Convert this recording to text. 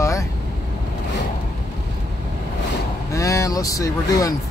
And let's see, we're doing